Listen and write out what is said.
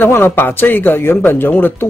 的话呢，把这个原本人物的肚。